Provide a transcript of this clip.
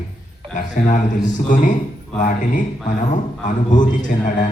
లక్షణాలు తెలుసుకొని వాటిని మనము అనుభూతి చెందడానికి.